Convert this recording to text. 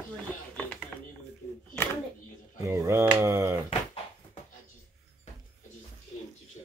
All right.